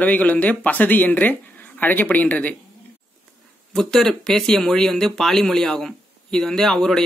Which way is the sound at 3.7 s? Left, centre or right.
Centre.